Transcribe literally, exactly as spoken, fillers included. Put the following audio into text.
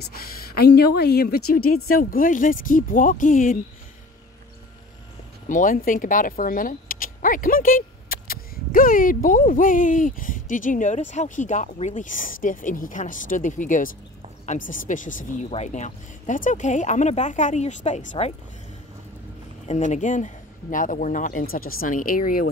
I know I am, but you did so good. Let's keep walking. I'm gonna let him think about it for a minute. All right, come on, Kane. Good boy. Did you notice how he got really stiff and he kinda stood there? He goes, I'm suspicious of you right now. That's okay. I'm gonna back out of your space, right? And then again, now that we're not in such a sunny area with